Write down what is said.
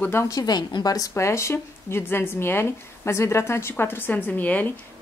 Algodão que vem um Body Splash de 200 ml, mais um hidratante de 400 ml.